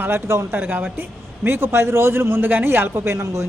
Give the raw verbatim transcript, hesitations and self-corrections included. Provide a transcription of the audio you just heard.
అలర్ట్గా ఉంటారు కాబట్టి మీకు పది రోజులు ముందుగానే ఈ అల్పపీడనం గురించి.